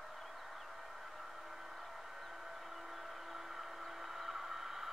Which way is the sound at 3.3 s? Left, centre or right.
Centre.